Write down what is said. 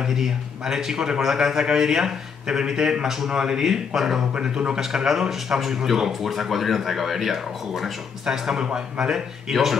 Caballería, ¿vale, chicos? Recordad que la lanza de caballería te permite +1 al herir cuando con el turno que has cargado, eso está muy roto. Tío con fuerza 4 y lanza de caballería, ojo con eso. Está muy guay, ¿vale? Y Yo me